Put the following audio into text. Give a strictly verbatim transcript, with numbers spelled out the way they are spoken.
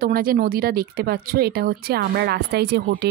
তোমরা যে নদীটা দেখতে পাচ্ছ এটা হচ্ছে আমরা রাস্তায় যে হোটেল।